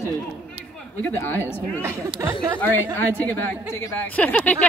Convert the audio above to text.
Look at the eyes. Holy shit. All right, I take it back. Take it back.